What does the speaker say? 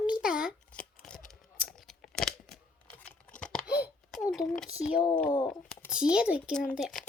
합니다. 너무 귀여워. 뒤에도 있긴 한데.